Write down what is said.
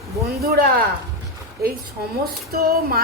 বন্ধুরা, এই সমস্ত।